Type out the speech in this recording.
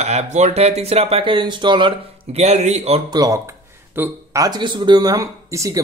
App vault है, तीसरा package installer, gallery और क्लॉक। तो आज के इस वीडियो में हम इसी के